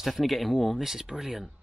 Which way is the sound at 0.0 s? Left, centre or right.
Centre.